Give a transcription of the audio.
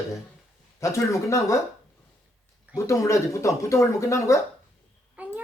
돼. 단체 올리면 끝나는 거야? 보통 올려야지. 보통 올리면 끝나는 거야? 아니요.